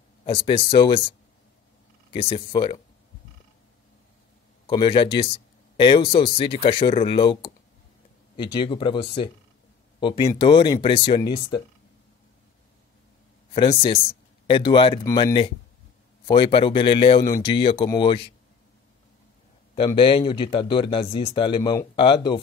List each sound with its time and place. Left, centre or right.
0.2 s speech: left
2.1 s speech: left
4.6 s speech: left
13.5 s speech: left
19.7 s speech: centre